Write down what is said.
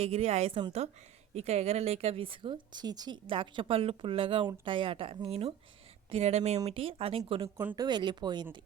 ఎగిరి ఆయాసంతో ఇక ఎగరలేక విసుగు, ఛీఛీ, ద్రాక్షపళ్ళు పుల్లగా ఉంటాయట, నేను తినడమేమిటి అని గొణుక్కుంటూ వెళ్ళిపోయింది.